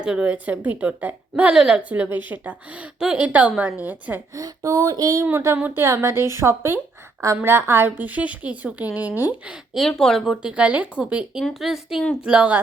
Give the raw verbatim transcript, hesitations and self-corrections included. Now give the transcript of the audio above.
রয়েছে ভিতরটায়, ভালো লাগছিল বেশ এটা, তো এটাও মানিয়েছে। তো এই মোটামুটি আমাদের শপিং, আমরা আর বিশেষ কিছু কিনিনি। এর পরবর্তীকালে খুবই ইন্টারেস্টিং ব্লগ।